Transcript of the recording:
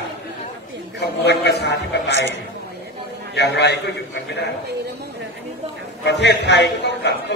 ขบวนประชาธิปไตย อย่างไรก็หยุดมันไม่ได้ ประเทศไทยก็ต้องกลับเข้า